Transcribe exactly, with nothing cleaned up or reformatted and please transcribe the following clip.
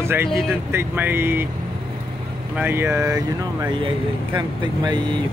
I didn't take my my uh, you know my I can't take my.